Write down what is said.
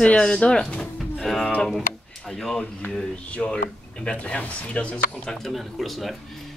Hur gör du då då? Jag gör en bättre hemsida, sen så kontaktar jag människor och sådär.